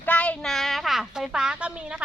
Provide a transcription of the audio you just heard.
ใกล้นาค่ะ ไฟฟ้าก็มีนะคะ